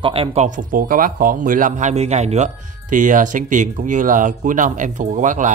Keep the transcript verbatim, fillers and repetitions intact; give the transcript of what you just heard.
Còn em còn phục vụ các bác khoảng mười lăm hai mươi ngày nữa thì uh, sẵn tiện cũng như là cuối năm em phục vụ các bác là.